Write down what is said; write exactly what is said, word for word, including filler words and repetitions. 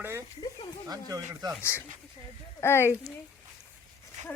ऐ.